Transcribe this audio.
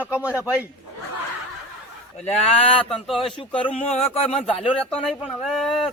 કમો છે ભાઈ. એટલે તન તો હવે શું કરું હું? હવે કોઈ મને ઝાલ્યો રહેતો નહીં, પણ હવે.